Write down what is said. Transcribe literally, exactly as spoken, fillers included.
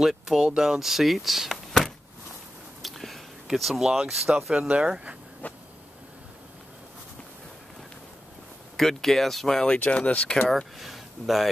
Split fold down seats. Get some long stuff in there. Good gas mileage on this car. Nice.